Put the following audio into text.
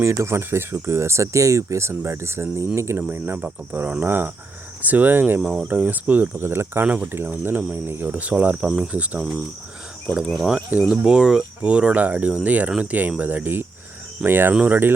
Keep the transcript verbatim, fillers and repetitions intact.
YouTube and Facebook viewer Sathya U P S and பேட்டரிஸ்லேருந்து இன்றைக்கி நம்ம என்ன பார்க்க போகிறோன்னா, சிவகங்கை மாவட்டம் எஸ்புதூர் பக்கத்தில் காணப்பட்டியில் வந்து நம்ம இன்றைக்கி ஒரு solar pumping system போட போகிறோம். இது வந்து போர் போரோட அடி வந்து இரநூத்தி ஐம்பது அடி. நம்ம இரநூறு அடியில்.